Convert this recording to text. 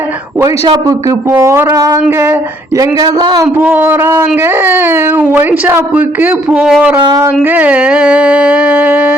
Wine ஷாப்புக்கு போறாங்க. எங்க தான் போறாங்க? ஒயின் ஷாப்புக்கு போறாங்க.